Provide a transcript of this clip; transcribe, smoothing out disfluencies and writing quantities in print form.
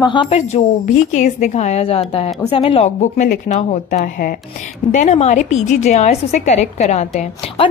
वहाँ पर जो भी केस दिखाया जाता है उसे हमें लॉगबुक में लिखना होता है। Then हमारे PGJRs उसे करेक्ट कराते हैं और।